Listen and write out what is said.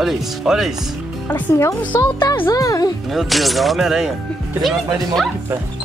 Olha isso, olha isso. Fala assim, eu sou o Tarzan. Meu Deus, é o Homem-Aranha. Aquele negócio mais de modo de pé.